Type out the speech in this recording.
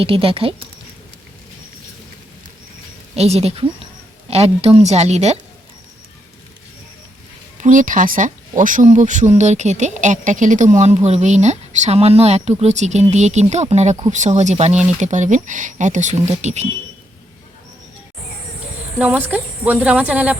কেটে দেখাই। এই যে দেখুন, একদম জালিদার, পুরে ঠাসা, অসম্ভব সুন্দর খেতে। একটা খেলে তো মন ভরবেই না। সামান্য এক টুকরো চিকেন দিয়ে কিন্তু আপনারা খুব সহজে বানিয়ে নিতে পারবেন এত সুন্দর টিফিন। নমস্কার বন্ধুরা, আমার চ্যানেলে।